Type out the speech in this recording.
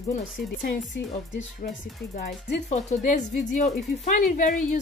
You're gonna see the tendency of this recipe, guys. That's it for today's video. If you find it very useful,